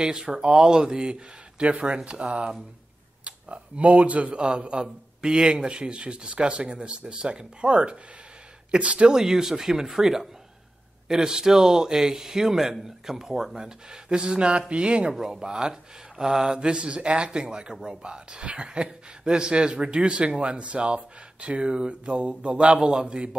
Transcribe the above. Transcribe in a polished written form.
Case for all of the different modes of being that she's discussing in this second part, it's still a use of human freedom. It is still a human comportment. This is not being a robot. This is acting like a robot. Right? This is reducing oneself to the level of the